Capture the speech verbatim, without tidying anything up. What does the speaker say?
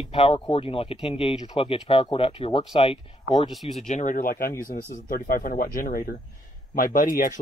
Power cord, you know, like a ten gauge or twelve gauge power cord out to your work site, or just use a generator like I'm using. This is a thirty-five hundred watt generator. My buddy actually